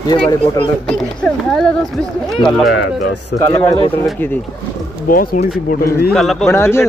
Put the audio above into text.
ये वाली बोतल रख दी थी। ये वाली बोतल रखी थी। बहुत सोहनी सी बोतल भी। बना दी।